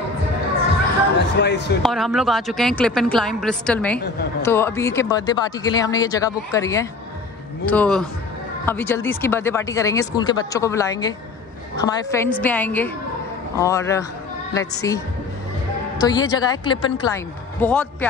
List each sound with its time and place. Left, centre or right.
1.1 s a sound: left
1.8 s a woman's voice: centre
16.0 s speech: centre